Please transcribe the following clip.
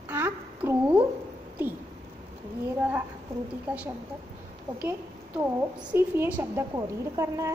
आकृति। तो ये रहा आकृति का शब्द। ओके, तो सिर्फ ये शब्द को रीड करना।